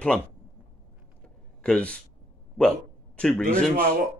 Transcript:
Plum. Because, well, two reasons.